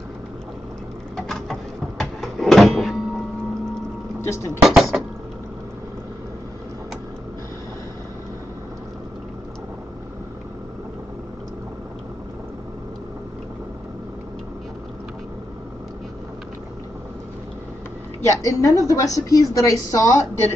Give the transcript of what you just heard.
Just in case. Yeah, in none of the recipes that I saw did